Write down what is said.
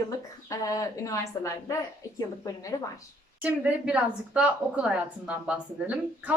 Yıllık üniversitelerde 2 yıllık bölümleri var. Şimdi birazcık da okul hayatından bahsedelim.